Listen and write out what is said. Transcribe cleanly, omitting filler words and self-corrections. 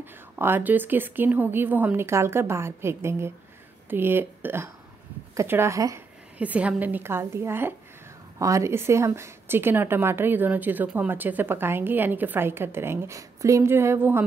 और जो इसकी स्किन होगी वो हम निकाल कर बाहर फेंक देंगे। तो ये कचरा है, इसे हमने निकाल दिया है और इसे हम चिकन और टमाटर ये दोनों चीज़ों को हम अच्छे से पकाएंगे, यानी कि फ्राई करते रहेंगे। फ्लेम जो है वो हम